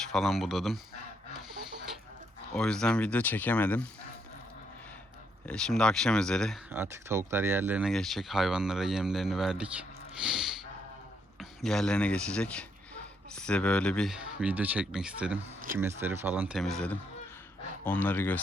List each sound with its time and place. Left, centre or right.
0.1 s speech: centre
2.5 s speech: centre
5.5 s speech: centre